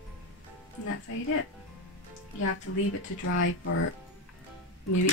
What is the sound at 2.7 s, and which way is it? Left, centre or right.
Speech, left.